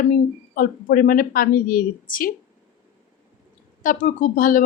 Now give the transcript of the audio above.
আমি অল্প পরিমাণে পানি দিয়ে দিচ্ছি। তারপর খুব ভালোভাবে।